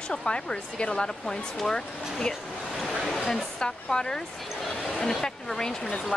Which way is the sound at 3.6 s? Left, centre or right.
Centre.